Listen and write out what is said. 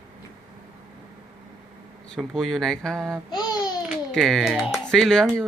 ชมพูอยู่ไหนครับ เก่งสีเหลืองอยู่